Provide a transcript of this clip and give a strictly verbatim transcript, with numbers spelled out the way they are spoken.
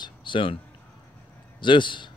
Soon. Zeus!